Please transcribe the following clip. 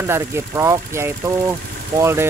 Dari Kiprok yaitu Polde.